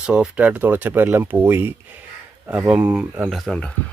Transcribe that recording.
സോഫ്റ്റായിട്ട് തുടച്ചപ്പോൾ എല്ലാം പോയി. അപ്പം കണ്ടോ.